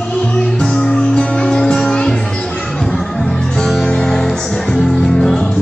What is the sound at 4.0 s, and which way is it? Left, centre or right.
Music, centre.